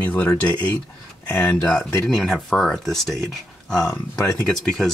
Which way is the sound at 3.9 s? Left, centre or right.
Left.